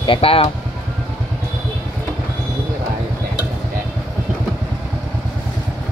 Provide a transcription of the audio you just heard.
Kẹt tay không? Dính cái tay kẹt.